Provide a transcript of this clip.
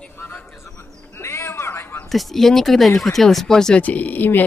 То есть я никогда не хотел использовать имя.